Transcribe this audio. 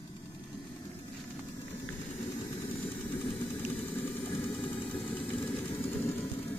(no speech)